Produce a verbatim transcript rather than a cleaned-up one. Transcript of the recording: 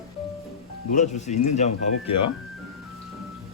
놀아줄 수 있는지 한번 봐볼게요.